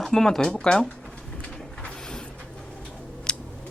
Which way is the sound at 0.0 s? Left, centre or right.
Centre.